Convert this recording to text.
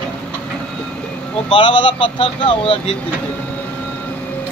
वो बड़ा वाला पत्थर था, वो खींच दीजिए।